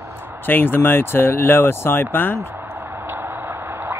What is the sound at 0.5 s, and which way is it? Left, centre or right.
Speech, left.